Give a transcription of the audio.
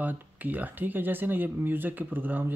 किया, ठीक है। जैसे ना ये म्यूज़िक के प्रोग्राम।